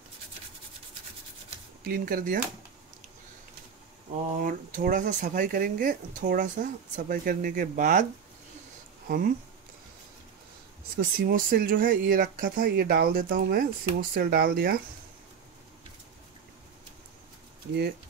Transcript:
Clean कर दिया और थोड़ा सा सफाई करेंगे। थोड़ा सा सफाई करने के बाद हम इसको सीमोस सेल जो है ये रखा था, ये डाल देता हूँ मैं। सीमोस सेल डाल दिया, ये।